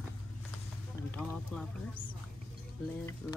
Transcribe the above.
For dog lovers. Live,